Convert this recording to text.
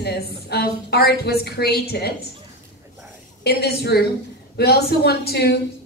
Of art was created in this room. We also want to